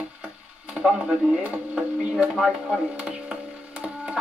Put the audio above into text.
Somebody has been at my porridge.